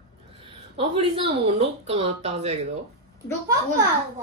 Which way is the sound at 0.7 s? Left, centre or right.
Centre.